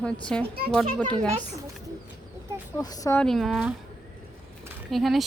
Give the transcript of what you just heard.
হচ্ছে বটবটি গাছ। ও সরি মা, এখানে।